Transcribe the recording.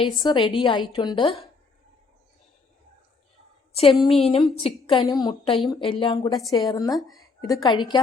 Rice ready ആയിട്ടുണ്ട്. ചെമ്മീനും ചിക്കനും മുട്ടയും എല്ലാം കൂടെ ചേർന്ന് ഇത് കഴിക്കാൻ.